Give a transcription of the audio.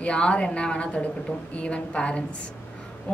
யார் என்ன வேணால் தடுக்கட்டும், ஈவன் பேரண்ட்ஸ்.